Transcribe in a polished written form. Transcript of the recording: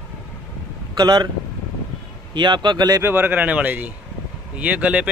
Colour, ये आपका गले पे वर्क रहने वाले जी, ये गले पे।